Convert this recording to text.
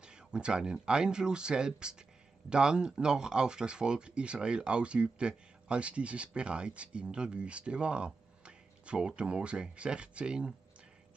Und seinen Einfluss selbst dann noch auf das Volk Israel ausübte, als dieses bereits in der Wüste war. 2. Mose 16,